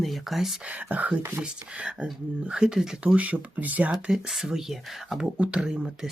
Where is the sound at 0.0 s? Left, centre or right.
Centre.